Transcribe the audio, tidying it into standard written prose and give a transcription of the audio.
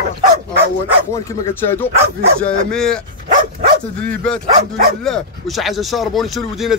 هو الاخوان كما كتشاهدوا في جميع التدريبات الحمد لله، وشي حاجة شاربوني شي الودينات.